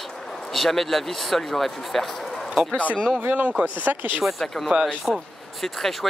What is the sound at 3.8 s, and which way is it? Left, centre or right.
Speech, right.